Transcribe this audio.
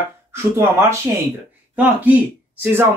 Chuta uma marcha e entra. Então aqui, vocês